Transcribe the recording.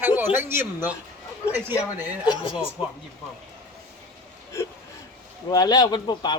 ทั้งบอกทั้งยิ้มเนาะไอเชียมาไหนอันบอกความยิ้มความ ว่าแล้วมันบ่ปาก